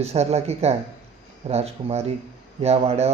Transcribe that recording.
विसरला की काय? राजकुमारी, या वाड्यावर.